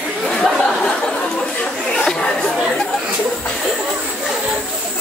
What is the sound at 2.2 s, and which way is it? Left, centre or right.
Chatter, centre.